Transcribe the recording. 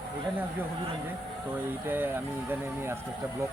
এখানে আজকে হবিগঞ্জে, তো এইটাই আমি এখানে আমি আজকে একটা ব্লগ।